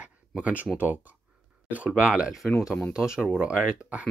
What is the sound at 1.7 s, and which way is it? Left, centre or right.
Speech, right.